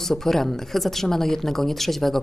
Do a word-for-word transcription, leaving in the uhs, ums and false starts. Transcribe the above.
Osób rannych. Zatrzymano jednego nietrzeźwego.